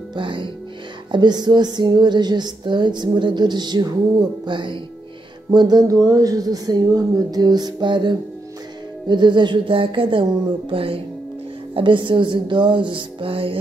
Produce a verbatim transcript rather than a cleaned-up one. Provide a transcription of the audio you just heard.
Pai. Abençoa, Senhor, as gestantes, moradores de rua, Pai. Mandando anjos do Senhor, meu Deus, para, meu Deus, ajudar a cada um, meu Pai. Abençoa os idosos, Pai.